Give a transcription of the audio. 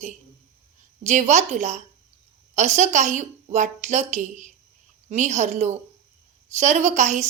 जेव्हा तुला असं काही वाटलं की मी हरलो, सर्व काही.